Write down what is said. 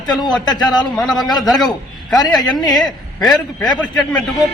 హత్యలు, అత్యాచారాలు, మానభంగాలు జరగవు. కానీ అవన్నీ పేరుకు పేపర్ స్టేట్మెంట్కు.